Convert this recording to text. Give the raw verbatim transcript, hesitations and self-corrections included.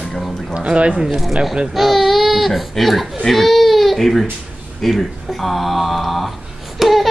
I gotta hold the glass. Otherwise he's just gonna open his mouth. Okay, Avery, Avery, Avery, Avery. Ah.